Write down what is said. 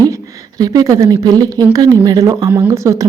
రేపే కదా నీ పెళ్ళి, ఇంకా నీ మెడలో ఆ మంగళసూత్రం.